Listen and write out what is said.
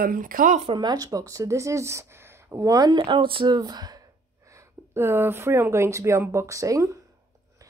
Car from Matchbox. So this is one out of the three I'm going to be unboxing.